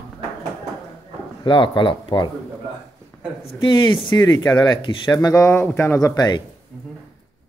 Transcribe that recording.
Le a kalappal. Ez kiszűrik ez a legkisebb, meg utána az a pej.